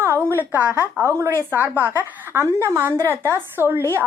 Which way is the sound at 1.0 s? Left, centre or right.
Right.